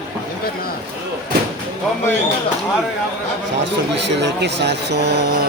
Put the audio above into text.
720 से लेके 700।